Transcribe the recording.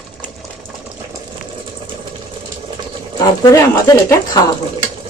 তারপরে আমাদের এটা খাওয়া হবে।